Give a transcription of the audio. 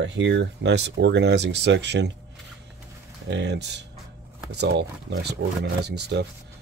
Right here, nice organizing section, and it's all nice organizing stuff.